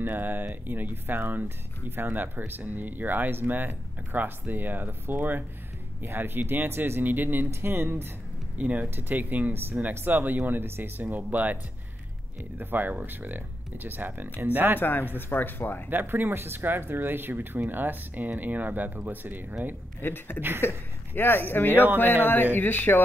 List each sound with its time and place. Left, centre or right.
0.0 s speech: right
8.5 s speech: right
12.5 s speech: right
14.8 s speech: left
15.9 s speech: right
20.0 s speech: left
21.7 s speech: right
22.2 s speech: left